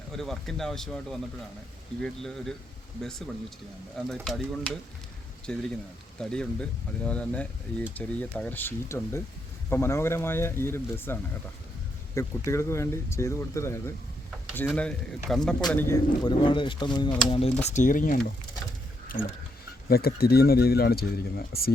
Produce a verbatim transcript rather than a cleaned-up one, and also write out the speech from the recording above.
ഒരു വർക്കിന്റെ ആവശ്യമായിട്ട് വന്നപ്പോഴാണ് ഈ വീട്ടിൽ ഒരു ബസ് പണിഞ്ഞു വെച്ചിരിക്കുന്നത്. അതെന്താ, ഈ തടി കൊണ്ട് ചെയ്തിരിക്കുന്നതാണ്. തടിയുണ്ട്, അതുപോലെ തന്നെ ഈ ചെറിയ തകര ഷീറ്റുണ്ട്. അപ്പോൾ മനോഹരമായ ഈ ഒരു ബസ്സാണ് കേട്ടോ. ഇത് കുട്ടികൾക്ക് വേണ്ടി ചെയ്തു കൊടുത്തതായത്. പക്ഷേ ഇതിന്റെ കണ്ടപ്പോൾ എനിക്ക് ഒരുപാട് ഇഷ്ടം തോന്നി എന്ന് പറഞ്ഞാൽ ഇതിന്റെ സ്റ്റീറിങ് കണ്ടോ കണ്ടോ ഇതൊക്കെ തിരിയുന്ന രീതിയിലാണ് ചെയ്തിരിക്കുന്നത്.